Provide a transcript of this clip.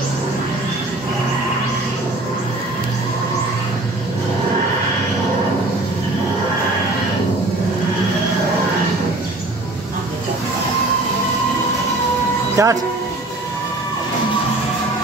Dad.